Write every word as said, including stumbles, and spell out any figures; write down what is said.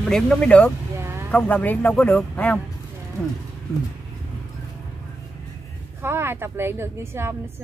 Luyện nó mới được. Dạ. Không tập luyện đâu có được, phải không? Dạ. Ừ. Ừ. Khó ai tập luyện được như sư ông.